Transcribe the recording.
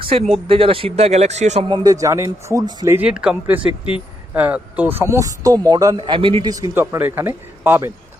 এর মধ্যে যারা সিদ্ধা গ্যালাক্সি সম্বন্ধে জানেন, ফুল ফ্লেজেড কমপ্লেক্স একটি, তো সমস্ত মডার্ন অ্যামিনিটিস কিন্তু আপনারা এখানে পাবেন।